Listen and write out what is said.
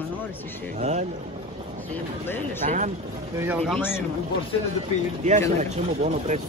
Ora si sceglie. Sì, bello, sì. Tanto. Bellissimo. Piace, facciamo buono prezzo.